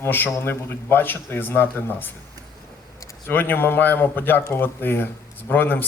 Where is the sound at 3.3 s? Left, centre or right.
Left.